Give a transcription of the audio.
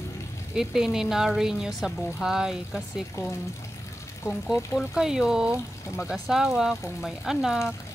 Itinerary nyo sa buhay. Kasi kung couple kayo, kung mag-asawa, kung may anak,